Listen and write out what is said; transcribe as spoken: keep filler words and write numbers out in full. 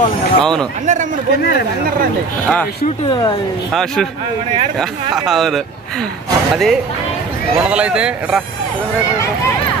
అవును. అవును, అది గుణదలైతే ఎట్రా.